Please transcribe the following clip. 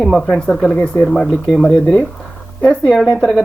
ನಿಮ್ಮ friend ಸರ್ಕಲ್ಗೆ share ಮಾಡಲಿಕ್ಕೆ ಮರೆಯದಿರಿ. ಎಸ್, ಎರಡನೇ ತರಗತಿ.